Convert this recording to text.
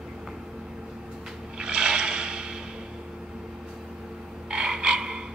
(no speech)